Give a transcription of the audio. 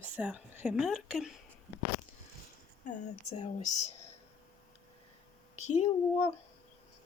Все химерки. Це ось кіло.